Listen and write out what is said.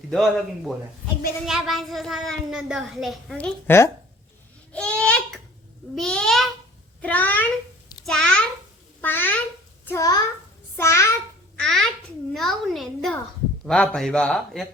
10 લગીન બોલે. 1, 2, 3, 4, 5, 6, 7, 8, 9, 10. લે, ઓકે. હે? 1, 2, 3, 4, 5, 6, 7, 8, 9 ને 10. વાહ ભાઈ વાહ, એક.